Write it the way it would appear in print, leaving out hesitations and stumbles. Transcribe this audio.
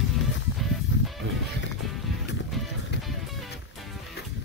(no speech)